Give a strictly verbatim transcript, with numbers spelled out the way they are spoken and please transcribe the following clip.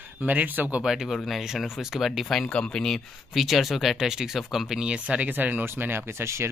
Merits of cooperative organisation, फिर उसके बाद define company, features और characteristics of company, ये सारे के सारे नोट्स मैंने आपके साथ शेयर।